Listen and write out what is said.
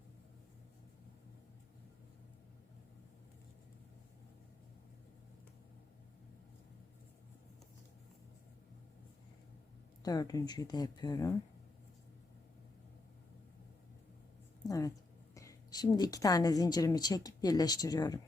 Dördüncüyü de yapıyorum. Evet. Şimdi iki tane zincirimi çekip birleştiriyorum.